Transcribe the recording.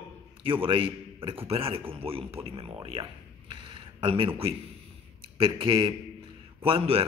Io vorrei recuperare con voi un po' di memoria, almeno qui, perché quando è